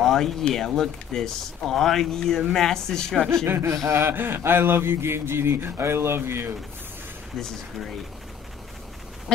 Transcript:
Oh yeah, look at this. Oh yeah, mass destruction. I love you, Game Genie. I love you. This is great.